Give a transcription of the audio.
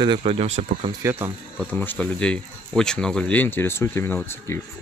Пройдемся по конфетам, потому что очень много людей интересует именно вот такие.